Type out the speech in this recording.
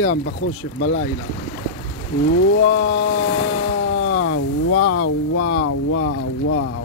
בחושך, בלילה. וואו, וואו, וואו, וואו, וואו.